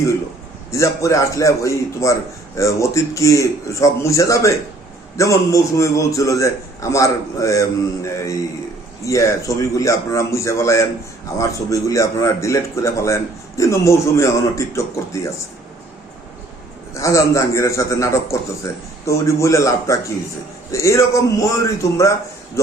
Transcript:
হইল? হিজাব পরে আসলে ওই তোমার অতীত কি সব মুছে যাবে? যেমন মৌসুমী বলছিল যে আমার এই ছবিগুলি আপনারা মুছে ফেলায়েন, আমার ছবিগুলি আপনারা ডিলিট করে ফেলায়েন, কিন্তু মৌসুমী এখনো টিকটক করতেই আছে, হাসান জাহাঙ্গীরের সাথে নাটক করতেছে। তো উনি বলে লাভটা কি হয়েছে? তো এইরকম ময়ূরী তোমরা।